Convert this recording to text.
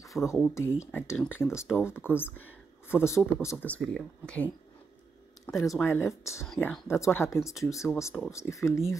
For the whole day, I didn't clean the stove because for the sole purpose of this video, okay? That is why I left. Yeah, that's what happens to silver stoves. If you leave